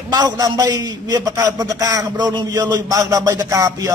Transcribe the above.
បោកដើម្បីវាបង្កើតព្រឹត្តិការណ៍គម្រោងនឹងវាយកលុយបើកដើម្បីទៅការពារ។